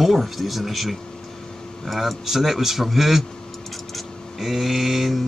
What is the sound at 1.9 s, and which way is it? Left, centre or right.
Speech, centre.